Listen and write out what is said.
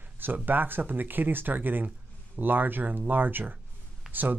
So it backs up and the kidneys start getting larger and larger. So